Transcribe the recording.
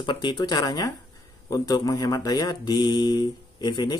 Seperti itu caranya untuk menghemat daya di Infinix.